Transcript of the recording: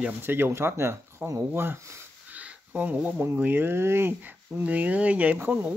Giờ mình sẽ vô shot nha. Khó ngủ quá, khó ngủ quá mọi người ơi, mọi người ơi, giờ em khó ngủ.